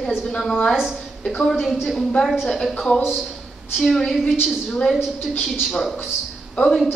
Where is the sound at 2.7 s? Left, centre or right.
Centre.